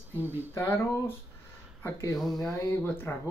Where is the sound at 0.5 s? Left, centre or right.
Left.